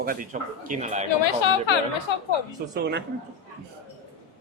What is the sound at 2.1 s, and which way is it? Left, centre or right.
Speech, left.